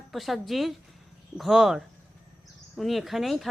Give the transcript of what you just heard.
প্রসাদজির ঘর, উনি এখানেই।